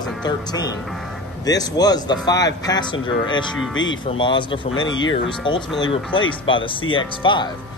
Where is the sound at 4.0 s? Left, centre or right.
Centre.